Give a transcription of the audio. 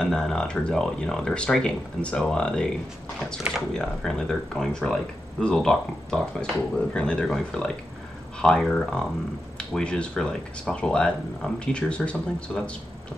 And then turns out, you know, they're striking, and so they can't start school yet. Apparently they're going for like, this is all dox my school, but apparently they're going for like higher wages for like special ed teachers or something. So that's